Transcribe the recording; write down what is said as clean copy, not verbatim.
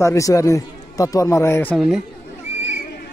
Service गर्ने तत्परमा रहेका छन् उनी।